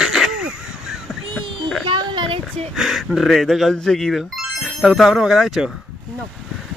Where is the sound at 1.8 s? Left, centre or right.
Right.